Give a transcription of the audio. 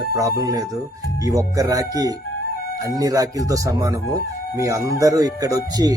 Problem లేదు. ఈ ఒక్క రాఖీ అన్ని రాఖీలతో సమానము. మీ అందరూ ఇక్కడ వచ్చి.